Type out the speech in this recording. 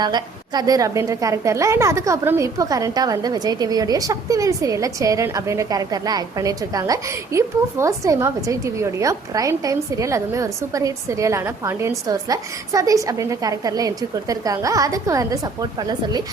கதிர் அப்படின்ற கேரக்டர்ல. அண்ட் அதுக்கப்புறம் இப்போ கரண்ட்டாக வந்து விஜய் டிவியோடைய சக்திவேல் சீரியலில் சேரன் அப்படின்ற கேரக்டர்ல ஆக்ட் பண்ணிட்டு இருக்காங்க. இப்போ ஃபர்ஸ்ட் டைமாக விஜய் டிவியோடைய prime time serial, அதுவுமே ஒரு சூப்பர் ஹிட் சீரியலான பாண்டியன் ஸ்டோர்ஸில் சதீஷ் அப்படின்ற கேரக்டர்ல என்ட்ரி கொடுத்துருக்காங்க. அதுக்கு வந்து சப்போர்ட் பண்ண சொல்லி.